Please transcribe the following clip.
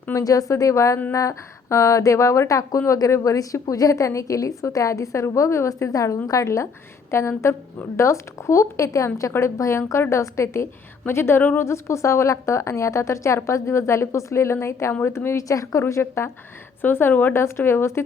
म्हणजे असं देवांना देवावर टाकून वगैरे बरीचशी पूजा त्याने केली. सो त्याआधी सर्व व्यवस्थित झाडून काढलं. त्यानंतर डस्ट खूप येते आमच्याकडे, भयंकर डस्ट येते, म्हणजे दररोजच पुसावं लागतं. आणि आता तर 4-5 दिवस झाले पुसलेलं नाही, त्यामुळे तुम्ही विचार करू शकता. सो सर्व डस्ट व्यवस्थित.